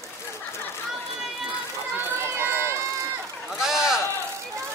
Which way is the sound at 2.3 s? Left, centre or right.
Right.